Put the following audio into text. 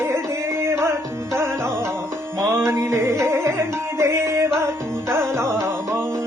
देव तुझला मानिले मी, देव तुझला.